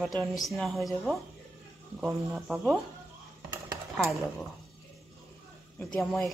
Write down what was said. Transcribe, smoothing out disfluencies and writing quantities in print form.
ভাতৰ নিচিনা হৈ যাব, গম নাপাব, খাই ল'ব। এতিয়া মই।